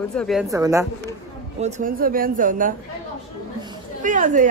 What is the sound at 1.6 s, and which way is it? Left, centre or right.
Speech, right.